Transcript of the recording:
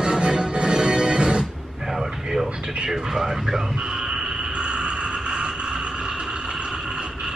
How it feels to chew 5 gum.